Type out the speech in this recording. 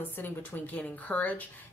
Sitting between gaining courage.